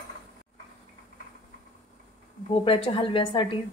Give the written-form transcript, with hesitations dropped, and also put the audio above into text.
भोपळ्याच्या हलव्यासाठी.